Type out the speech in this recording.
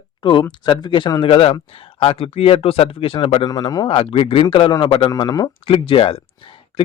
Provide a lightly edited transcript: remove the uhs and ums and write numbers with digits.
To certification ఉంది కదా, ఆ click here to certification button మనము, ఆ గ్రీన్ కలర్లో ఉన్న బటన్ మనము క్లిక్ చేయాలి. క్లిక్.